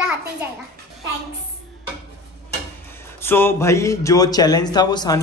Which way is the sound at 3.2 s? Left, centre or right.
Centre.